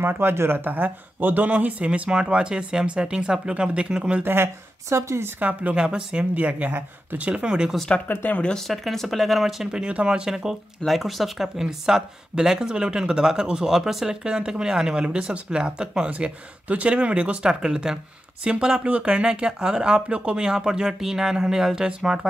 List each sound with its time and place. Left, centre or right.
0.0 s speech: right
1.5 s speech: right
4.2 s speech: right
4.8 s speech: right
5.4 s speech: right
5.8 s speech: centre
6.3 s speech: right
8.1 s speech: left
8.6 s speech: centre
9.7 s speech: centre
10.9 s speech: centre
16.1 s speech: right